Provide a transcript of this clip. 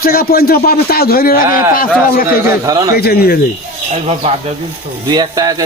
টাকা পর্যন্ত পাবে, তাও ধরে রাখে। 5 টাকা আমরা কেটে কেটে নিয়ে যাই। 2-1 টাকা।